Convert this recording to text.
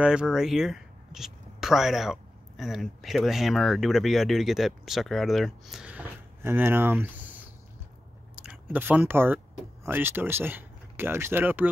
Right here, just pry it out and then hit it with a hammer or do whatever you gotta do to get that sucker out of there. And then the fun part, I just noticed I gouged that up real